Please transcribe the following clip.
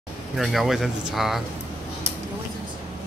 那你拿卫生纸擦。有卫生纸。